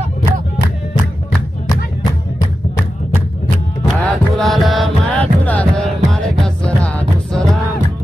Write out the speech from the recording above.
ሀያቱል ዓለም ሀያቱል ዓለም አለይከ ሰላቱ ሰላም።